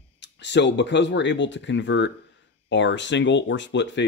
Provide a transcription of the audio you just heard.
So because we're able to convert our single or split phase